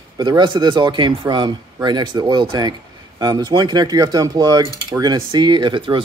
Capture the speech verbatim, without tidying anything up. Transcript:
But the rest of this all came from right next to the oil tank. Um, there's one connector you have to unplug. We're gonna see if it throws